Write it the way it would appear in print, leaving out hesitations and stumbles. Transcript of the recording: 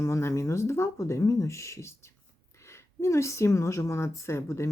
На мінус 2 буде мінус 6. Мінус 7 множимо на c буде.